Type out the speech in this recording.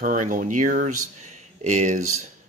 Occurring on years is